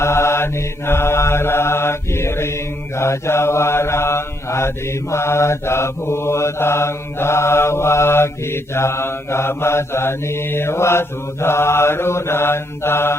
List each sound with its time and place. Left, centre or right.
0.0 s mantra: left